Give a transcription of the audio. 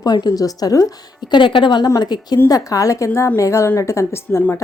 పాయింట్ని చూస్తారు. ఇక్కడ ఎక్కడం వల్ల మనకి కింద కాళ్ళ కింద మేఘాలు ఉన్నట్టు కనిపిస్తుంది అనమాట.